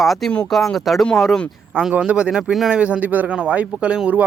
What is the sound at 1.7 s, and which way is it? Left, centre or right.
Speech, right.